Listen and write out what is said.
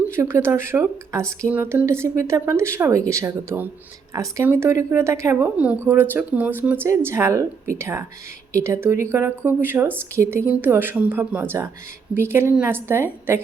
সুপ্রিয় দর্শক, আজকে নতুন রেসিপিতে আপনাদের সবাইকে স্বাগত। আজকে আমি তৈরি করে দেখাবো মুখরোচক মুচমুচে ঝাল পিঠা। এটা তৈরি করা খুবই সহজ, খেতে কিন্তু অসম্ভব মজা। বিকেলের নাস্তায় দেখা।